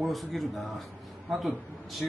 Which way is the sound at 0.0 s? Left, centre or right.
Centre.